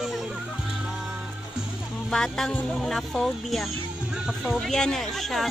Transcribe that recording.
Ang batang na phobia. Phobia na siya.